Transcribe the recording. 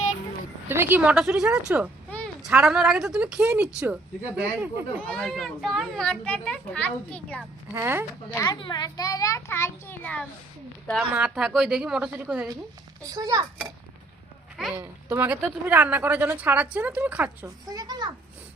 তুমি কি মটরশুঁটি ছাড়াচ্ছ? ছাড়ানোর আগে তো তুমি খেয়ে নিচ্ছ। তার মাথাটা ছাড়ছিলাম। হ্যাঁ, তার মাথাটা ছাড়ছিলাম। তা মাথা কই দেখি, মটরশুঁটি কোথায় দেখি? সোজা। হ্যাঁ, তোমাকে তো তুমি রান্না করার জন্য ছাড়াচ্ছে না, তুমি খাচ্ছ। সোজা করলাম।